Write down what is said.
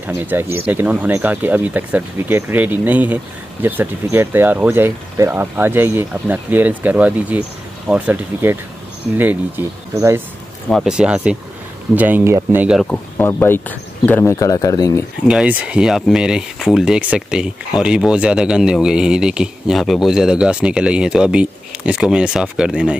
हमें चाहिए। लेकिन उन्होंने कहा कि अभी तक सर्टिफिकेट रेडी नहीं है, जब सर्टिफिकेट तैयार हो जाए फिर आप आ जाइए, अपना क्लियरेंस करवा दीजिए और सर्टिफिकेट ले लीजिए। तो गाइस वापस यहाँ से जाएंगे अपने घर को और बाइक घर में खड़ा कर देंगे। गाइस ये आप मेरे फूल देख सकते हैं और ये बहुत ज़्यादा गंदे हो गए हैं। ये देखिए यहाँ पे बहुत ज़्यादा घास निकल आई है, तो अभी इसको मैंने साफ़ कर देना है।